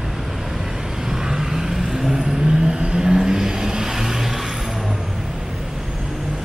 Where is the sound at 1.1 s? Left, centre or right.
Centre.